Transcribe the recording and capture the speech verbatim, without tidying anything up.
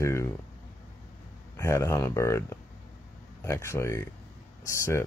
Who had a hummingbird actually sit.